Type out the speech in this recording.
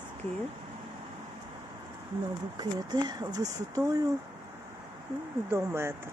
На букети висотою до метра.